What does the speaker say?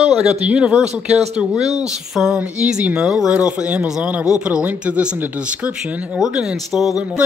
I got the universal caster wheels from EasyMow right off of Amazon. I will put a link to this in the description, and we're going to install them.